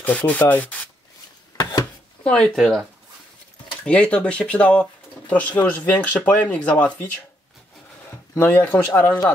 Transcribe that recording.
Tutaj. No i tyle. Jej to by się przydało troszkę już większy pojemnik załatwić. No i jakąś aranżację.